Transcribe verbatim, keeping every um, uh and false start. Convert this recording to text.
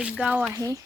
एक गाव आहे.